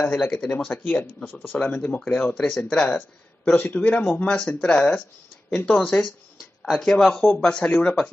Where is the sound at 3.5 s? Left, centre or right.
Left.